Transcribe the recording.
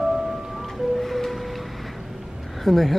And they